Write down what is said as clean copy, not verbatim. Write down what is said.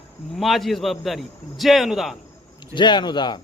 माझी जबाबदारी. जय अनुदान. जय अनुदान.